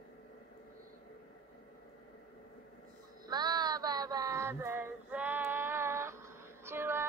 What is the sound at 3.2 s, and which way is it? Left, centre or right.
Child singing, centre.